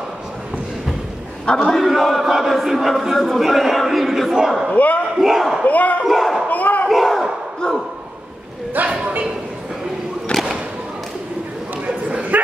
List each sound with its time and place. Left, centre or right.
1.4 s a man's voice: left
1.7 s chant: centre
4.7 s a man's voice: left
5.1 s speech: centre
5.7 s speech: left
6.0 s a sound: centre
6.5 s battle cry: left
6.9 s battle cry: centre
8.8 s a sound: right
10.3 s a sound: left
11.8 s bow-wow: right